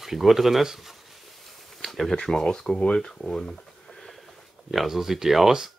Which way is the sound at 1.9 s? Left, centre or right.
Centre.